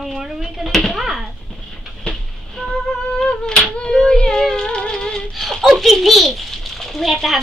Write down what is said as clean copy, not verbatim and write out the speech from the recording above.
What are we gonna grab? Hallelujah. Oh, disease. We have to have.